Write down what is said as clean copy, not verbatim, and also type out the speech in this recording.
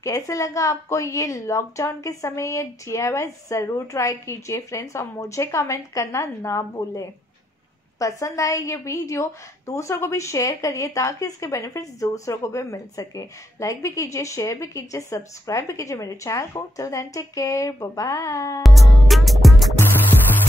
कैसे लगा आपको ये लॉकडाउन के समय ये DIY? ज़रूर ट्राई कीजिए फ्रेंड्स और मुझे कमेंट करना ना भूलें। पसंद आए ये वीडियो दूसरों को भी शेयर करिए ताकि इसके बेनिफिट्स दूसरों को भी मिल सके। लाइक भी कीजिए, शेयर भी कीजिए, सब्सक्राइब भी कीजिए मेरे चैनल को। Till then take care, bye bye.